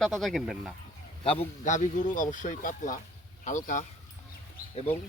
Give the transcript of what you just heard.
তাজা কিনবেন না। গাভী গরু অবশ্যই পাতলা, হালকা এবং।